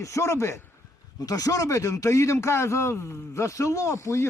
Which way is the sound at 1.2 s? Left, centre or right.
Left.